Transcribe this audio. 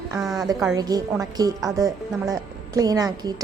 അത് കഴുകി ഉണക്കി അത് നമ്മൾ ക്ലീനാക്കിയിട്ട്.